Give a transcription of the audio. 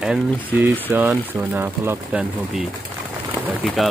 NC Sound Zona Vlog dan Hobi. Bagi kalian.